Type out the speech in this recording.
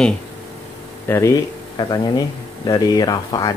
Nih, dari katanya nih dari Rafa.